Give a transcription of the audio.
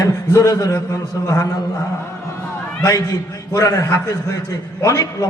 জোরে জোরে কোন সুবহানাল্লাহ। ভাইজি কোরআনের হাফেজ হয়েছে অনেক।